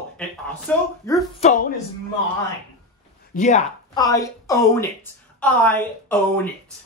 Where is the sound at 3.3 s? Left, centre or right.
Left; by 6.2 s centre.